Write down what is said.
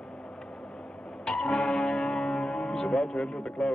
He's about to enter the cloud.